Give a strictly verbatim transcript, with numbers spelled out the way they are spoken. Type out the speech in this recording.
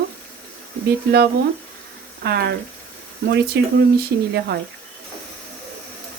Bit লবণ আর মরিচের গুঁড়ো মিশিয়ে নিলে হয়।